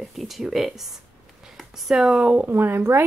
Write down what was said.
52 is. So when I'm writing